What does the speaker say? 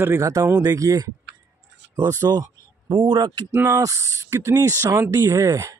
दिखाता हूँ, देखिए दोस्तों पूरा कितनी शांति है।